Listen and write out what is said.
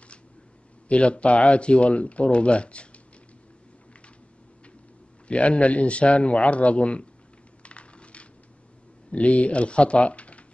إلى الطاعات والقربات، لأن الإنسان معرض للخطأ.